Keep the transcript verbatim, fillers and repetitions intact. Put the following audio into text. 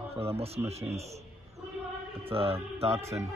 For the muscle machines. It's a Datsun.